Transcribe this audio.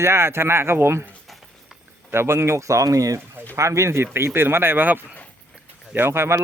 ย่าชนะครับผม แต่เบิ้งยกสองนี่พานวินสิตีตื่นมาได้ปะครับ เดี๋ยวค่อยมา